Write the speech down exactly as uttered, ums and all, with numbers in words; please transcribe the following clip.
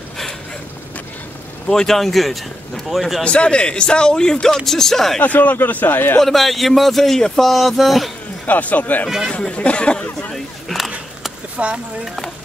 Boy done good. The boy done good. Is that it? Is that all you've got to say? That's all I've got to say, yeah. What about your mother, your father? Oh, stop them. The family?